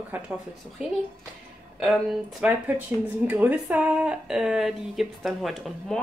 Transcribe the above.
Kartoffel, Zucchini. Zwei Pöttchen sind größer, die gibt es dann heute und morgen.